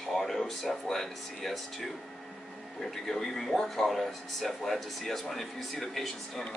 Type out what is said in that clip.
Caudocephalad to CS2. We have to go even more caudocephalad to CS1. If you see the patient standing